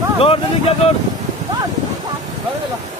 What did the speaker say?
लड्दैन क्या गर।